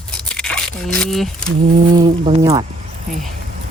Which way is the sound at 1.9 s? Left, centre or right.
Centre.